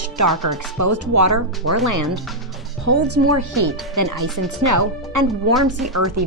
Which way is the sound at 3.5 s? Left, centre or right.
Right.